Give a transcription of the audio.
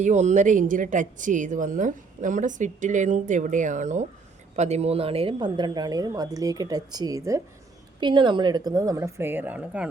ഈ 1.5 ഇഞ്ചിൽ ടച്ച് ചെയ്ത് വന്ന് നമ്മുടെ സ്ലിറ്റ് ലെങ്ത് എവിടെയാണോ 13 ആണേലും 12 ആണേലും അതിലേക്ക് ടച്ച് ചെയ്ത് പിന്നെ നമ്മൾ എടുക്കുന്നത് നമ്മുടെ ഫ്ലെയറാണ്. കാണാം.